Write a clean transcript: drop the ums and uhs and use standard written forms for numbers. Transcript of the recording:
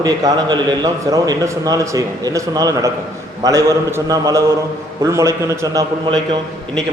காலங்களில் எல்லாம் ஃபிரௌன் என்ன சொன்னாலும் செய்வோம், என்ன சொன்னாலும் நடக்கும். மழை வரும்னு சொன்னால் மழை வரும், புல் முளைக்கும்னு சொன்னால் புல் முளைக்கும். இன்னைக்கு.